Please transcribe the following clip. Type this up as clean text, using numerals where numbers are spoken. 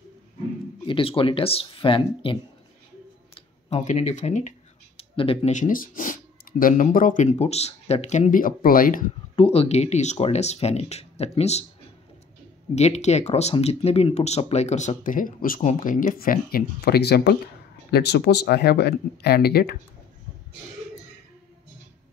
It is called it as fan in. How can you define it? The definition is the number of inputs that can be applied to a gate is called as fan in. That means gate के across हम जितने भी inputs apply कर सकते हैं उसको हम कहेंगे fan in. For example, let's suppose I have an AND gate.